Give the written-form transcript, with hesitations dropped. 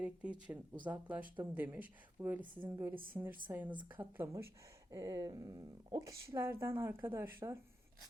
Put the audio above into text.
Gerektiği için uzaklaştım demiş. Bu böyle sizin böyle sinir sayınızı katlamış. O kişilerden arkadaşlar.